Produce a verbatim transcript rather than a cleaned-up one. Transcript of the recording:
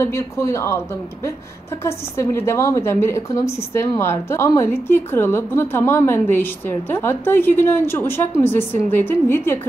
Bir koyun aldım gibi takas sistemiyle devam eden bir ekonomi sistemi vardı. Ama Lidya Kralı bunu tamamen değiştirdi. Hatta iki gün önce Uşak Müzesi'ndeydim. Lidya